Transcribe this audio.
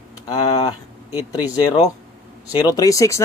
830 036 na.